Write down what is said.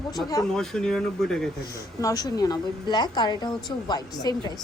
মাত্র 999 টাকায় থাকবে। 999, ব্ল্যাক আর এটা হচ্ছে white, same price.